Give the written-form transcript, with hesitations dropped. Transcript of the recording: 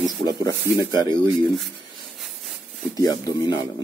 Musculatura fină care îi în cutia abdominală.